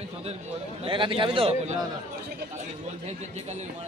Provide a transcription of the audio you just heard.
খাবি তো?